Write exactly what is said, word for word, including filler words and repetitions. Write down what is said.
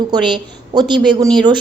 করে অতিবেগুনি রশ্মি।